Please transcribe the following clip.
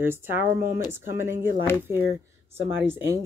There's tower moments coming in your life here. Somebody's angry.